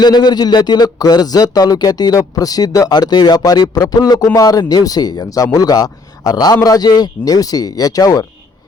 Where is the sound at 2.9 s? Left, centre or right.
Left.